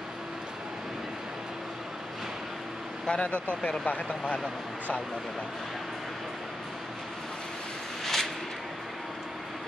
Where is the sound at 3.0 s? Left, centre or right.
Left.